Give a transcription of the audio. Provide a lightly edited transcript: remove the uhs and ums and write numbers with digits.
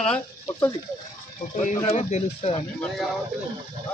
వస్తుంది. తెలుస్తుంది.